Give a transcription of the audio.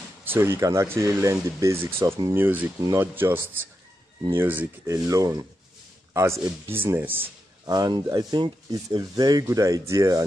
So he can actually learn the basics of music, not just music alone, as a business. And I think it's a very good idea.